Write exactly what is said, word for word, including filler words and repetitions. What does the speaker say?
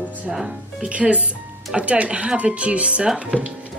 Water, because I don't have a juicer.